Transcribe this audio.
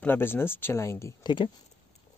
अपना बिजनेस चलाएंगी, ठीक है।